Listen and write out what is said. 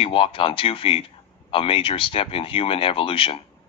Walked on 2 feet, a major step in human evolution.